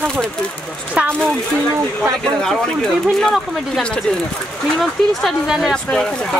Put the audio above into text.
করে পিস। শামুক, ঝিনুক, তারপর হচ্ছে ফুল, বিভিন্ন রকমের ডিজাইন আছে। মিনিমাম 30টা ডিজাইনের আপনারা এখানে।